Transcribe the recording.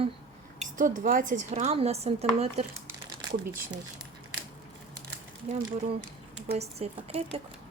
120 грам на сантиметр кубічний. Я беру весь цей пакетик.